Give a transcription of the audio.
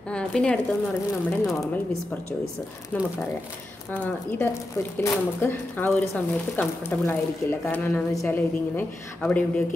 പിന്നെ അടുത്തതെന്ന് പറഞ്ഞാൽ നമ്മുടെ normal Whisper choice. നമുക്കറിയാം, ഇത് ഒരിക്കലും നമുക്ക് ആ ഒരു സമയത്ത് കംഫർട്ടബിൾ ആയിരിക്കില്ല. കാരണം എന്താണെന്ന് വെച്ചാൽ ഇതിങ്ങനെ അവിടെ ഇവിടെയൊക്കെ.